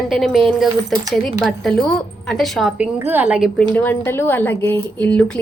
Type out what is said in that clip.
అంటేనే మెయిన్గా గుర్తొచ్చేది బట్టలు, అంటే షాపింగ్, అలాగే పిండి వంటలు, అలాగే ఇల్లు.